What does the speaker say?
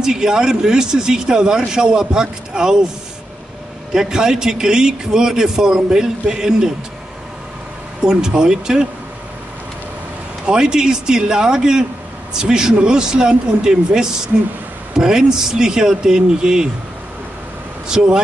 Jahren löste sich der Warschauer Pakt auf. Der Kalte Krieg wurde formell beendet. Und heute? Heute ist die Lage zwischen Russland und dem Westen brenzlicher denn je. Soweit.